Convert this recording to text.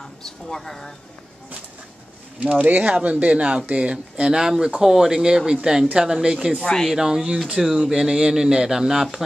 For her. No, they haven't been out there. And I'm recording everything. Tell them they can see it on YouTube and the internet. I'm not playing.